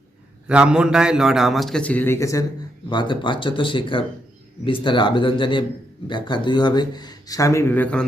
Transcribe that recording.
Rammohan Roy Lord আমহার্স্টকে চিঠি লিখেছেন ভারতের পাশ্চাত্য শিক্ষা বিস্তারের আবেদন জানিয়ে, ব্যাখ্যা 2 হবে। স্বামী বিবেকানন্দ।